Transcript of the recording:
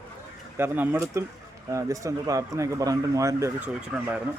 കാരണം നമ്മുടെ അടുത്തും ജസ്റ്റ് എന്തോ പ്രാർത്ഥനയൊക്കെ പറഞ്ഞിട്ട് 3000 രൂപയൊക്കെ ചോദിച്ചിട്ടുണ്ടായിരുന്നു.